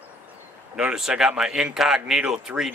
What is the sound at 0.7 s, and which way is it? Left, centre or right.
Speech, centre.